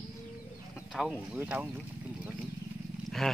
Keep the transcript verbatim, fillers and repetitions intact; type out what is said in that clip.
Cau gue, cau lu, timbulan lu.